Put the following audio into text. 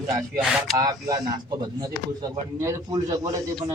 રાખ્યું? અમારે ખાવા પીવા નાસ્તો બધું નથી ફૂલ સગવડ? ને તો ફૂલ સગવડ હતી પણ.